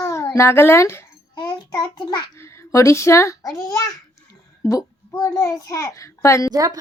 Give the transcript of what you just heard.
Nagaland, Odisha, Punjab.